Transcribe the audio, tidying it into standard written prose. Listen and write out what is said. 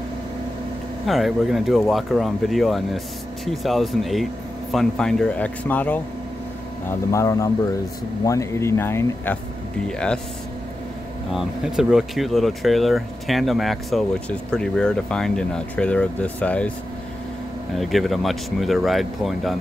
Alright, we're going to do a walk around video on this 2008 FunFinder X model. The model number is 189 FBS. It's a real cute little trailer, tandem axle, which is pretty rare to find in a trailer of this size. And it'll give it a much smoother ride pulling down